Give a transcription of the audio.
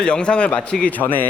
영상을 마치기 전에.